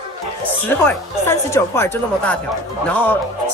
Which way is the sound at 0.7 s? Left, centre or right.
Centre.